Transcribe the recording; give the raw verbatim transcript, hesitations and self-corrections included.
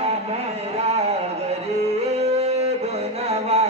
मेरा गरीब नवाज।